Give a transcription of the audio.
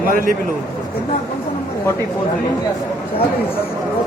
हमारे लिए भी लो। 44। 40।